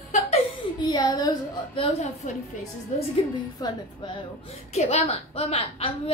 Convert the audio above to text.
Yeah, those have funny faces. Those are gonna be fun to throw. Okay, where am I? Where am I? I'm